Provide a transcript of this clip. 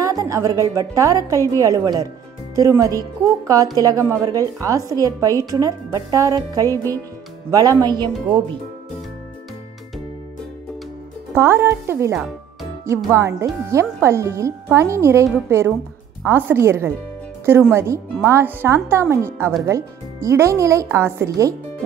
நாதன் அவர்கள் வட்டார கல்வி அலுவலர், திருமதி கு. கா. திலகம் அவர்கள் ஆசிரியர் பயிற்றுனர், வட்டார கல்வி வளமையம் கோபி. பாராட்டு விழா. இவ்வாண்டு எம் பள்ளியில் பணி நிறைவு பெறும் ஆசிரியர்கள் திருமதி மா. சாந்தாமணி அவர்கள் இடைநிலை ஆசிரியை.